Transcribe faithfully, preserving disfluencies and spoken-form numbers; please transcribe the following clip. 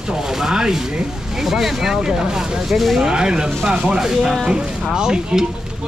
走哪里呢？我帮你，OK，给你。来两百块来，三支，好。四支。